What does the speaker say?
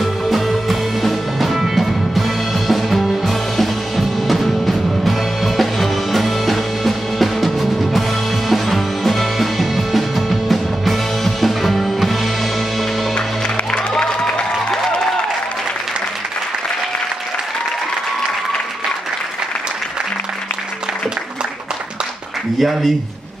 Yali.